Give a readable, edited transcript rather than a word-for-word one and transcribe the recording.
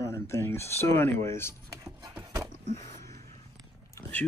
Running things. So anyways, as you